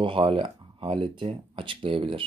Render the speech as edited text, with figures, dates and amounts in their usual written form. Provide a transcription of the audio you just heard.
Haleti açıklayabilir.